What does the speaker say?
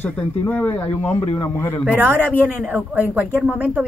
79 hay un hombre y una mujer en el Pero ahora vienen, en cualquier momento.